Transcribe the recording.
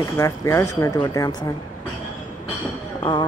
The FBI is going to do a damn thing.